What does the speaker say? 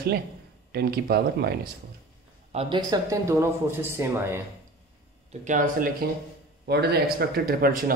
लें 10 की पावर -4। आप देख सकते हैं दोनों फोर्सेस सेम आए हैं, तो क्या आंसर लिखें, what is the expected repulsion.